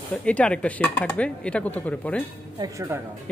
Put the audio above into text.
তো এটা আরেকটা শেড থাকবে, এটা কত করে পড়ে? 100 টাকা।